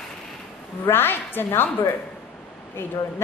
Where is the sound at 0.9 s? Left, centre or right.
Left.